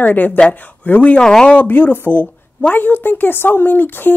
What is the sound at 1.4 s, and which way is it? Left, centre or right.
A man's voice, left.